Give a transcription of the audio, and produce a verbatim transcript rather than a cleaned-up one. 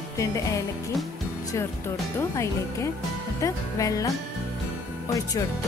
രണ്ട് ഏലക്കയും ചേർത്ത് കൊടുത്തു അതിലേക്ക്. എന്നിട്ട് വെള്ളം ഒഴിച്ചു കൊടുത്തു.